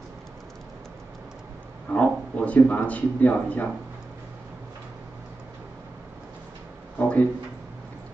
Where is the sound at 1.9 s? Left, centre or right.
Centre.